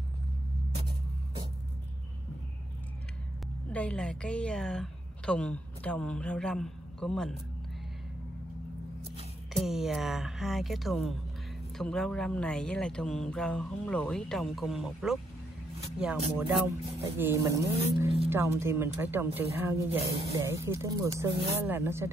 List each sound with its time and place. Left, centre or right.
3.7 s a woman's voice: centre
9.6 s speech: centre